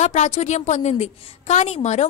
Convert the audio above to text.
ప్రాచుర్యం పొందింది. కానీ మరో